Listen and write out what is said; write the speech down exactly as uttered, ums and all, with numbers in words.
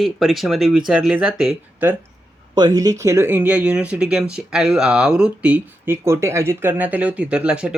परीक्षेमध्ये विचारले जाते. तर पहिली खेलो इंडिया युनिव्हर्सिटी गेम्सची आयु आवृत्ती ही कोठे आयोजित करण्यात आली होती? तर लक्षात.